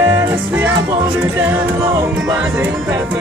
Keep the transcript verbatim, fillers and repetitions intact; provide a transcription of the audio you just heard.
Carelessly I wander down along the winding path.